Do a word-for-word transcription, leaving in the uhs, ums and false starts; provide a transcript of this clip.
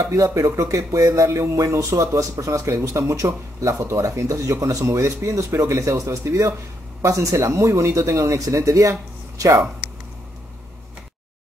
Rápida, pero creo que puede darle un buen uso a todas esas personas que les gusta mucho la fotografía. Entonces yo con eso me voy despidiendo, espero que les haya gustado este video. Pásensela muy bonito, tengan un excelente día. Chao.